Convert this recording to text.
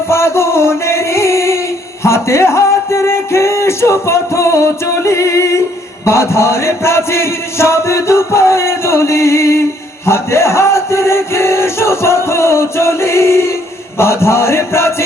ফাগুনেরই। হাতে হাত রেখে সুপথ চলি, বাধার প্রাচীর সব দুপায়ে দলি। হাতে হাত রেখে সুপথ চলি, বাধার প্রাচীর।